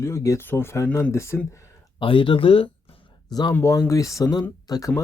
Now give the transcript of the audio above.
Gedson Fernandes'in ayrılığı Zambo Anguissa'nın takıma